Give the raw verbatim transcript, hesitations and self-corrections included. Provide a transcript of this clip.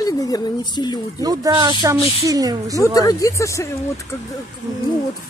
Наверное, не все люди. Ну да, самые сильные Ну, вот выживают. Родиться, вот, как, ну вот.